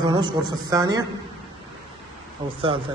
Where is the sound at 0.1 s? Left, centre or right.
Centre.